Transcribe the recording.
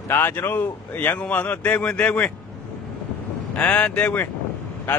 ဒါကျွန်တော်တို့ရန်ကုန်မှာဆိုတော့တဲကွင်းတဲကွင်းအဲတဲကွင်းဒါ။